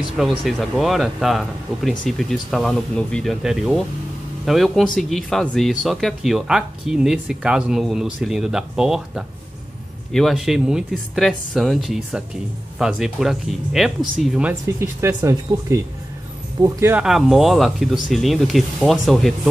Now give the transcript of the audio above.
Isso para vocês agora, tá? O princípio disso tá lá no vídeo anterior. Então eu consegui fazer, só que aqui, ó, aqui nesse caso no cilindro da porta, eu achei muito estressante isso aqui, fazer por aqui. É possível, mas fica estressante. Por quê? Porque a mola aqui do cilindro que força o retorno.